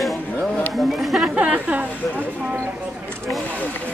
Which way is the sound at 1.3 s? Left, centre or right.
Right.